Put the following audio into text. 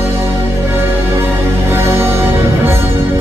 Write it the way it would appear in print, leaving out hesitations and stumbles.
(no speech)